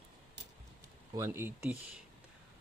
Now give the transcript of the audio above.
180.